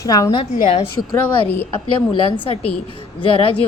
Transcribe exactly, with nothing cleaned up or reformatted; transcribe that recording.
श्रावणातल्या शुक्रवारी आपल्या मुलांसाठी जरा.